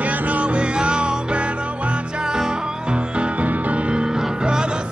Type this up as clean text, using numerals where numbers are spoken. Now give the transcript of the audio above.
You know we all better watch out. Our brother.